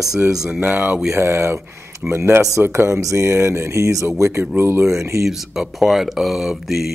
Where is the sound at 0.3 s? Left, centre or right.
Centre.